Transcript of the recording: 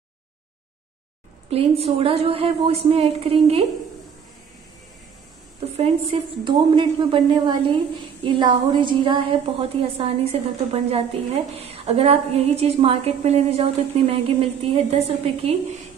Plain soda जो है वो इसमें ऐड करेंगे। तो फ्रेंड्स, सिर्फ 2 मिनट में बनने वाली ये लाहौरी जीरा है, बहुत ही आसानी से घर पे बन जाती है। अगर आप यही चीज़ मार्केट में लेने जाओ तो इतनी महंगी मिलती है, 10 रुपए की।